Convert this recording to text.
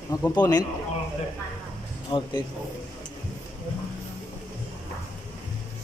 Mga component? All tape.